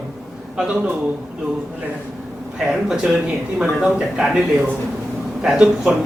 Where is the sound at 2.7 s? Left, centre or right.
Centre.